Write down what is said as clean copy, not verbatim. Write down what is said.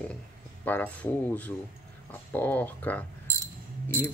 parafuso, a porca, e